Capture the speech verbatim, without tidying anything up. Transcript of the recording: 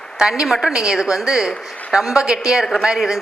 தண்ணி மட்டும் நீங்கள் இதுக்கு வந்து ரொம்ப கெட்டியாக இருக்கிற மாதிரி இருந்துச்சு.